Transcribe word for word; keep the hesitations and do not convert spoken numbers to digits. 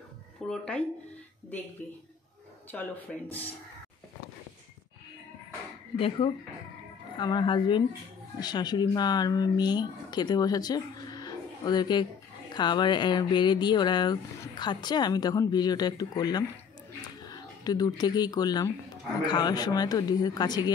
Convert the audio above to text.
পুরোটাই দেখবে। চলো ফ্রেন্ডস, দেখো আমার হাজবেন্ড, শাশুড়ি মা আর মেয়ে খেতে বসেছে। ওদেরকে খাবার বেড়ে দিয়ে ওরা খাচ্ছে, আমি তখন ভিডিওটা একটু করলাম, একটু দূর থেকেই করলাম। খাওয়ার সময় তো কাছে গিয়ে।